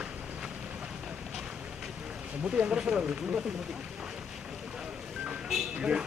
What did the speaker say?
ముట్టి వెంకటేశ్వరరావు.